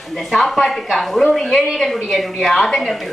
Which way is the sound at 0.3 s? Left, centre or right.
Centre.